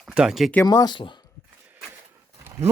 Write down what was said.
Так, яке масло?